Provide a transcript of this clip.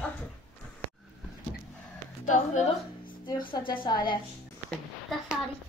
Doğruluq yoxsa cəsarət? Cəsarət.